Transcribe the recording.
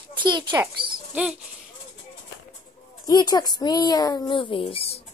THX. THX Media Movies.